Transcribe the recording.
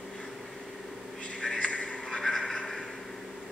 Știi care este formula garantată?